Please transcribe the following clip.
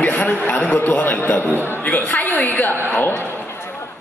하는 아는 것도 하나 있다고. 이거 还有一个。 어?